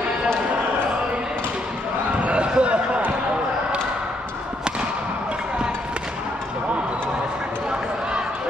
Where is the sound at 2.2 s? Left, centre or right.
Right.